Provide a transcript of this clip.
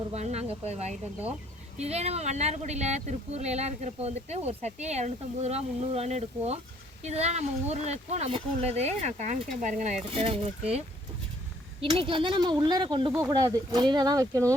ரூபான்னு நாங்கள் இப்போ வாங்கிட்டு வந்தோம். இதுவே நம்ம மன்னார்குடியில் திருப்பூர்ல எல்லாம் இருக்கிறப்ப வந்துட்டு ஒரு சட்டியை 250 ரூபா 300 ரூபான்னு எடுக்குவோம். இதுதான் நம்ம ஊரில் இருக்கும் நமக்கும் உள்ளது. நான் காமிக்கிறேன் பாருங்கள், நான் எடுத்ததை உங்களுக்கு. இன்றைக்கி வந்து நம்ம உள்ளர கொண்டு போகக்கூடாது, வெளியில தான் வைக்கணும்.